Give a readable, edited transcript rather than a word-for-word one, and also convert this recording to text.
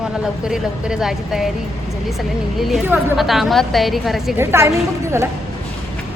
मला लवकर लवकर जायची तयारी झाली, सगळे निघलेली आहे. आता आम्हाला तयारी करायची घरी. टायमिंग किती झाला?